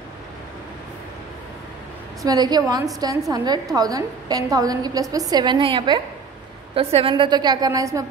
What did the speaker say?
इसमें देखिए ones, tens, hundred, thousand, 10,000 की प्लस पे 7 है यहाँ पे, तो 7 रहे तो क्या करना है, इसमें?